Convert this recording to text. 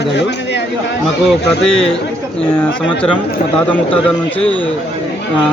మాకు ప్రతి సంవత్సరం మా తాత ముత్తాతల నుంచి.